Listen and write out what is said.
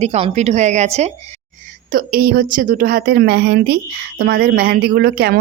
Complete হয়ে গেছে। তো এই হচ্ছে দুটো হাতের মেহেন্দি। তোমাদের মেহেন্দিগুলো কেমন?